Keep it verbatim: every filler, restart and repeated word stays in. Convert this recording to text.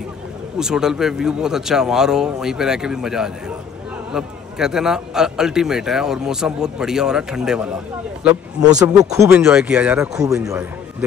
उस होटल पे व्यू बहुत अच्छा है, वहाँ रहो, वहीं पे रह के भी मज़ा आ जाएगा। मतलब कहते हैं ना अल्टीमेट है। और मौसम बहुत बढ़िया हो रहा है, ठंडे वाला, मतलब मौसम को खूब एंजॉय किया जा रहा है, खूब एंजॉय।